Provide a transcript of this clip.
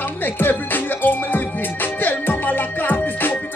I make every day how me living. Tell mama lock off the stove.